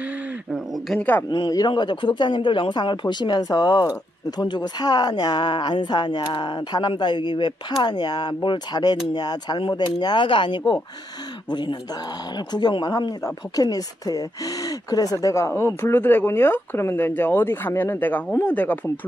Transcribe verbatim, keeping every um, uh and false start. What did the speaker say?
음, 그러니까 음, 이런 거죠. 구독자님들 영상을 보시면서 돈 주고 사냐 안 사냐, 다남다육이 왜 파냐, 뭘 잘했냐 잘못했냐가 아니고 우리는 늘 구경만 합니다. 버킷리스트에. 그래서 내가 어, 블루드래곤이요? 그러면 이제 어디 가면은 내가 어머 내가 본